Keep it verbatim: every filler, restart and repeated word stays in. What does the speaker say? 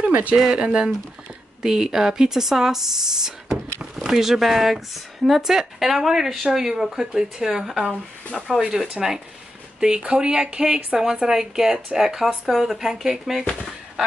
Pretty much it. And then the uh, pizza sauce, freezer bags, and that's it. And I wanted to show you real quickly too. Um, I'll probably do it tonight. The Kodiak cakes, the ones that I get at Costco, the pancake mix.